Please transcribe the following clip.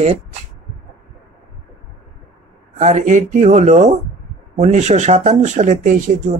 আর এটি হলো 1957 সালে 23শে জুন।